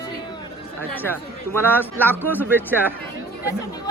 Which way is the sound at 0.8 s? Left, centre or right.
Centre.